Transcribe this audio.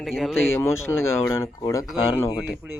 ఇంత ఎమోషనల్ కావడానికి కూడా కారణం ఒకటే.